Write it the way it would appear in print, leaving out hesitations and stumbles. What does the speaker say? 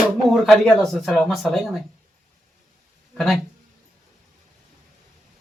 मोहर खाली गेला असेल सगळा मसाला आहे का नाही? का नाही?